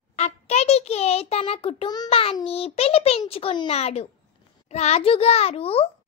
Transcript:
అక్కడికే తన కుటుంబాన్ని పిలిపించుకున్నాడు. రాజుగారు.